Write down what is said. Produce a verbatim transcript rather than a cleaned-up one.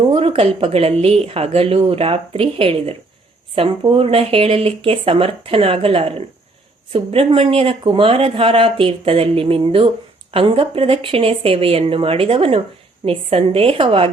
ನೂರು ಕಲ್ಪಗಳಲ್ಲಿ ಹಗಲು ರಾತ್ರಿ ಹೇಳಿದರು. ಸಂಪೂರ್ಣ ಹೇಳಲಿಕ್ಕೆ ಸಮರ್ಥನಾಗಲಾರನು. ಸುಬ್ರಹ್ಮಣ್ಯದ ಕುಮಾರಧಾರಾ ತೀರ್ಥದಲ್ಲಿ ಮಿಂದು ಅಂಗಪ್ರದಕ್ಷಿಣೆ ಸೇವೆಯನ್ನು ಮಾಡಿದವನು ನಿಸ್ಸಂದೇಹವಾಗಿ.